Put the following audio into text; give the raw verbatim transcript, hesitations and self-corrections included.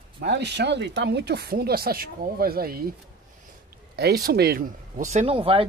Mas Alexandre, tá muito fundo essas covas aí. É isso mesmo. Você não vai